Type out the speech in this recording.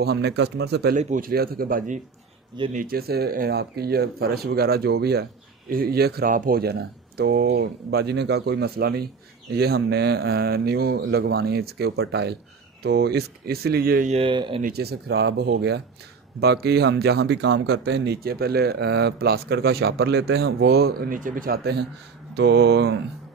हमने कस्टमर से पहले ही पूछ लिया था कि बाजी ये नीचे से आपकी ये फ़र्श वगैरह जो भी है ये ख़राब हो जाना है। तो बाजी ने कहा कोई मसला नहीं, ये हमने न्यू लगवानी है इसके ऊपर टाइल, तो इसलिए ये नीचे से ख़राब हो गया। बाकी हम जहाँ भी काम करते हैं नीचे पहले प्लास्टर का शापर लेते हैं, वो नीचे बिछाते हैं। तो।